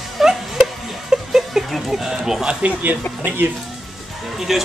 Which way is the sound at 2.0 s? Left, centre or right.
Centre.